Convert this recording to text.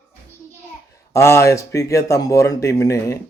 ആ SPK Thamboran ടീമിന്.